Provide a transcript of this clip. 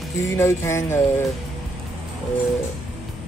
គឺនៅខាងអឺ